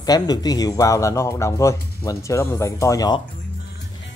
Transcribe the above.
Kém đường tín hiệu vào là nó hoạt động thôi. Mình sau đó mình vặn to nhỏ.